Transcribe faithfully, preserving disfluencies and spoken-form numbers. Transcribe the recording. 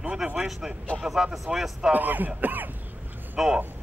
Люди вийшли показати своє ставлення до